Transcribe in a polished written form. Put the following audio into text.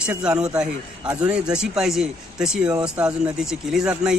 जाणवत आहे. अजूनही जशी पाहिजे तशी व्यवस्था अजून नदीची केली जात नाही.